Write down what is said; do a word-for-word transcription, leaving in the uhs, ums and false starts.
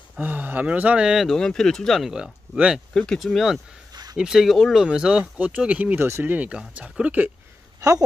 아, 아미노산에 농연필을 주자는 거야. 왜? 그렇게 주면 잎색이 올라오면서 꽃 쪽에 힘이 더 실리니까. 자, 그렇게 하고.